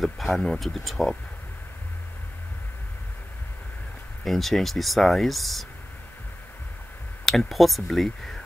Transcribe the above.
The panel to the top and change the size, and possibly